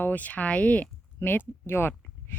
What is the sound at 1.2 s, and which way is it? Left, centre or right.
Speech, left.